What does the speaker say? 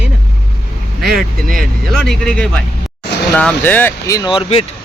નહીં હટતી, નહીં હટતી. ચલો, નીકળી ગઈ ભાઈ. શું નામ છે? In orbit.